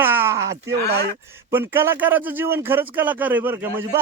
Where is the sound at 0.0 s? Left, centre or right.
Centre.